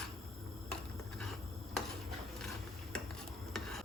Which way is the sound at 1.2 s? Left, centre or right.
Centre.